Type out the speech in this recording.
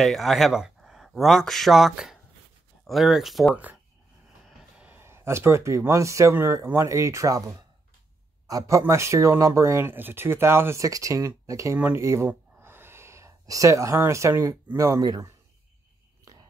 I have a RockShox Lyrik fork. That's supposed to be 170 180 travel. I put my serial number in. It's a 2016 that came on the Evil. Set 170 millimeter.